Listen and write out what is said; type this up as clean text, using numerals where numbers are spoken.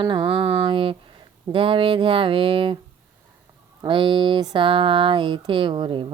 हे. द्यावे द्यावे ऐसा इथे उरे.